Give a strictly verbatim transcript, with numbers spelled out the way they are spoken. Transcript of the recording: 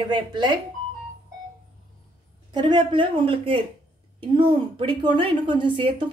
கருவேப்பிலை கருவேப்பிலை உங்களுக்கு இன்னும் பிடிக்கும்னா இன்னும் கொஞ்சம் சேர்த்து.